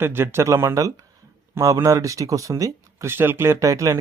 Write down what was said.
Jadcherla mandal, Mahabubnagar district వస్తుంది. Crystal clear title and.